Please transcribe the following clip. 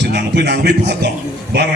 நாங்க போய் பார்த்தோம்.